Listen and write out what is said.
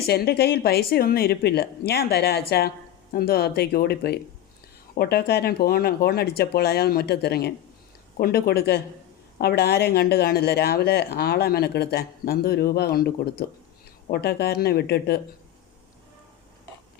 എന്റെ കയ്യിൽ പൈസയൊന്നും ഇരിപ്പില്ല. ഞാൻ തരാം അച്ഛാ. നന്ദു അകത്തേക്ക് ഓടിപ്പോയി. ഓട്ടോക്കാരൻ ഹോണടിച്ചപ്പോൾ അയാൾ മുറ്റത്തിറങ്ങി. കൊണ്ടു കൊടുക്ക്, അവിടെ ആരെയും കണ്ടു കാണില്ല, രാവിലെ ആളെ മെനക്കെടുത്താൻ. നന്ദു രൂപ കൊണ്ട് കൊടുത്തു. ഓട്ടോക്കാരനെ വിട്ടിട്ട്.